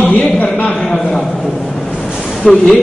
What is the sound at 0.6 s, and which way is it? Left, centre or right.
Speech, left.